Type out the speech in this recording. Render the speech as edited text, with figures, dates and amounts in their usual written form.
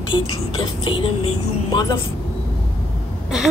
Did you just say to me, you mother?